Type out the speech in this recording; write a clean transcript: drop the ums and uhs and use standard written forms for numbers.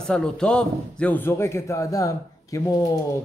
עשה לו טוב, זהו, זורק את האדם כמו.